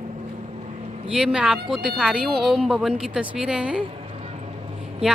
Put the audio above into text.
ये मैं आपको दिखा रही हूँ ओम भवन की तस्वीरें हैं। यहाँ।